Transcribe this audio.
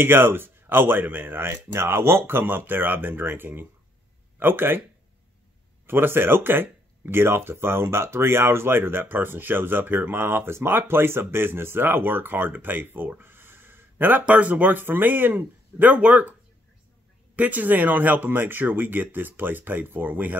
He goes, oh, wait a minute. No, I won't come up there. I've been drinking. Okay. That's what I said. Okay. Get off the phone. About 3 hours later, that person shows up here at my office, my place of business that I work hard to pay for. Now, that person works for me, and their work pitches in on helping make sure we get this place paid for and we have